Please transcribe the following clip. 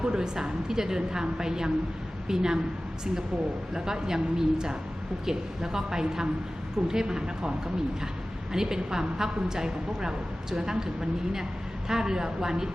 ผู้โดยสารที่จะเดินทางไปยังปีนังสิงคโปร์แล้วก็ยังมีจากภูเก็ตแล้วก็ไปทางกรุงเทพมหานครก็มีค่ะ อันนี้เป็นความภาคภูมิใจของพวกเราจนกระทั่งถึงวันนี้เนี่ยท่าเรือวานิช